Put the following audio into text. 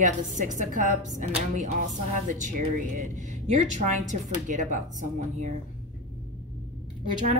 We have the Six of Cups, and then we also have the Chariot. You're trying to forget about someone here. You're trying to